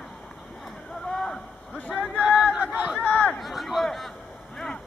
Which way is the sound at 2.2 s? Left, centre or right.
Centre.